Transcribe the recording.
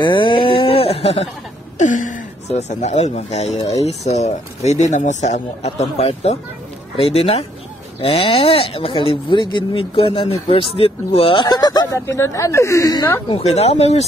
Eh. So sana all man kayo ay. So ready na mo sa atong parto? Ready na? Eh, makalibre gid mig ko na ni first date ba? Tinud-an, no? Okay na may.